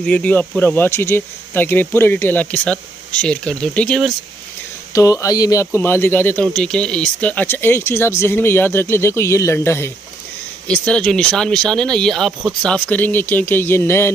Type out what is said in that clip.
Video आप पूरा watch कीजिए ताकि मैं पूरा डिटेल आपके साथ शेयर कर दूँ, ठीक है बस। तो आइए मैं आपको माल दिखा देता हूँ, ठीक है। इसका अच्छा एक चीज़ आप जहन में याद रख ले, देखो ये लंडा है, इस तरह जो निशान विशान है ना, ये आप ख़ुद साफ़ करेंगे क्योंकि ये नया।